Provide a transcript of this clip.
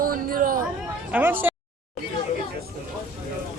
10 lira. Ama şey.